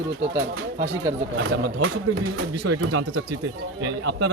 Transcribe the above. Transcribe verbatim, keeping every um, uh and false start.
দ্রুত তার ফাঁসি কার্যকর। আচ্ছা, আমরা ধর্ষকদের বি- বিষয়ে একটু জানতে চাচ্ছি যে, এই আপনারা।